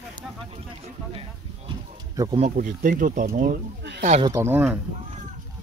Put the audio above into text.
Yog kuv mas kuv tsis teeb rau tom no, taj rau tom no na.